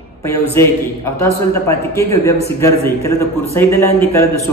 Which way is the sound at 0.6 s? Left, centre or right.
Centre.